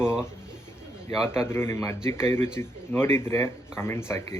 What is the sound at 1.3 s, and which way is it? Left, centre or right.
Speech, centre.